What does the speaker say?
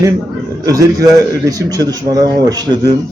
Benim özellikle resim çalışmalarıma başladığım